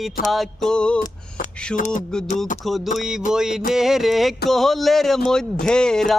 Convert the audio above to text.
থাকো, সুখ দুঃখ দুই বইনের কোলের মধ্যে।